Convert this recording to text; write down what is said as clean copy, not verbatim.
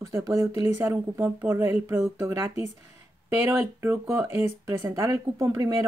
Usted puede utilizar un cupón por el producto gratis, pero el truco es presentar el cupón primero.